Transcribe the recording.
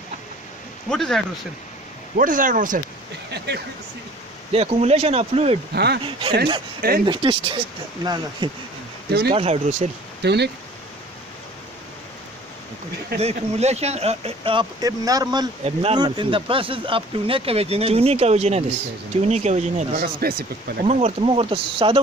What is hydrocele? What is hydrocele? The accumulation of fluid Huh? And in the testis. No. It's called hydrocele. Tunic? The accumulation of abnormal fluid in the process of tunica vaginalis. Tunica vaginalis. Tunica vaginalis. هغه specific. موږ ورته ساده.